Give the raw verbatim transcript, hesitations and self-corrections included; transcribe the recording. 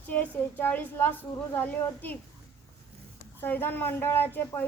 सेहेचाळीसला सुरू झाली होती. संविधान मंडळाचे पहिले.